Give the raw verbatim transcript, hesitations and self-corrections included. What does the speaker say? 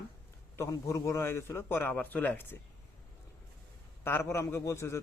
তখন ভোর ভোর হয়ে গেছিলো, পরে আবার চলে আসছে। তারপর আমাকে বলছে যে।